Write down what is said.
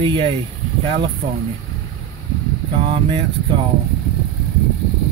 CA, California. Comments, call.